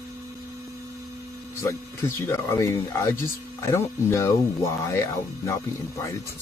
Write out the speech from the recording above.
It's like, because, you know, I mean, I don't know why I would not be invited to